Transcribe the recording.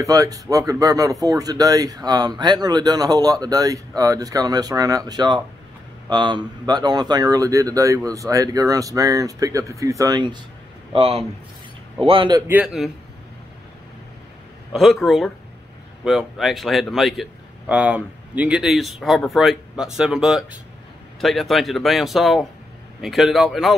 Hey folks, welcome to Bare Metal Forge today. I hadn't really done a whole lot today, just kind of messing around out in the shop. About the only thing I really did today was I had to go run some errands, picked up a few things. I wound up getting a hook ruler. Well, I actually had to make it. You can get these Harbor Freight about $7. Take that thing to the bandsaw and cut it off. And all